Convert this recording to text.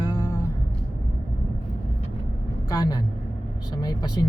Kanan sa may.